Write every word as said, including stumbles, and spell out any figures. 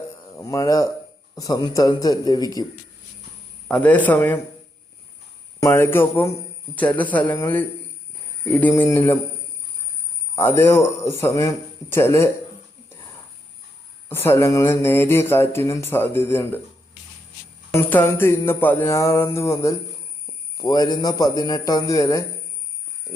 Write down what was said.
മഴ സംസ്ഥാനത്ത് ലഭിക്കും. അതേസമയം മഴയ്ക്കൊപ്പം ചില സ്ഥലങ്ങളിൽ ഇടിമിന്നലും അതേ സമയം ചില സ്ഥലങ്ങളിൽ നേരിയ കാറ്റിനും സാധ്യതയുണ്ട്. സംസ്ഥാനത്ത് ഇന്ന് പതിനാറാം തീയതി മുതൽ വരുന്ന പതിനെട്ടാം തീയതി വരെ.